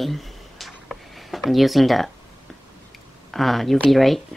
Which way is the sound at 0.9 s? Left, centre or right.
Centre.